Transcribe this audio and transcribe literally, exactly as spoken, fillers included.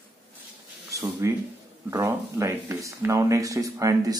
So we draw like this. Now next is find this.